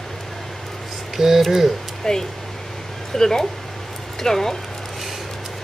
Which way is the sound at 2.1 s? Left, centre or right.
Centre.